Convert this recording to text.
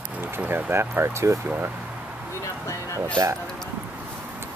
You can have that part too if you want. You're not planning on How about that? Another one?